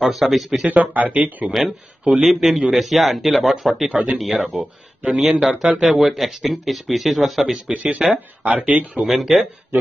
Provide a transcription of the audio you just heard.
Or sub species of archaic human who lived in Eurasia until about 40,000 year ago. जो Neanderthal थे वो एक extinct species व sub species है archaic human के, जो।